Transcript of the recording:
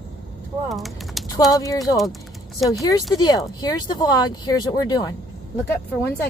12. 12 years old. So here's the deal. Here's the vlog. Here's what we're doing. Look up for 1 second.